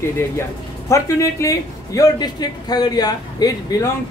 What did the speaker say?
Areas. Fortunately, your district Khagaria is belong